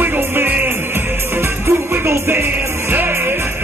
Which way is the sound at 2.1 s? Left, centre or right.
Right.